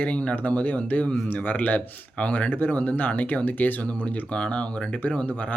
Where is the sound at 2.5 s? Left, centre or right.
Left.